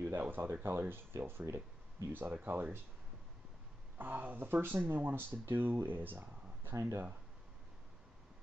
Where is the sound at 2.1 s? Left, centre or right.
Right.